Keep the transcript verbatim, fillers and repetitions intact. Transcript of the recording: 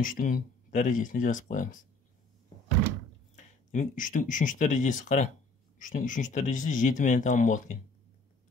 Úshtiń dárejesine jazıp qoyamız. Demek, úshtiń úshinshi dárejesi, qarań. Úshtiń úshinshi dárejesi jeti menen tamam boladı eken.